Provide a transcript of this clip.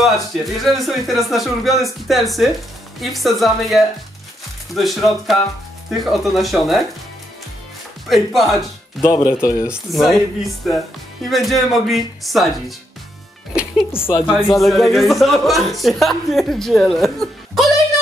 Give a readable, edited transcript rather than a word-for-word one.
Zobaczcie, bierzemy sobie teraz nasze ulubione Skittlesy i wsadzamy je do środka tych oto nasionek. Ej, patrz! Dobre to jest. No. Zajebiste. I będziemy mogli sadzić. Sadzić, zalegalizować. Ja pierdzielę. Kolejna.